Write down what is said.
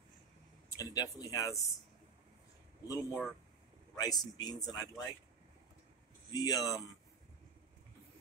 And it definitely has a little more rice and beans than I'd like. The